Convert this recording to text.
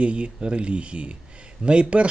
Релігії. Найперше.